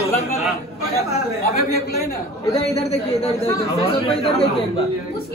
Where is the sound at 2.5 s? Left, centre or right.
Left.